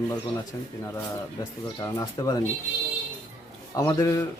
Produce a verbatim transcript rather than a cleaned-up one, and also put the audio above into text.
মেম্বারগণ আছেন, তেনারা ব্যস্ততার কারণে আসতে পারেননি। আমাদের।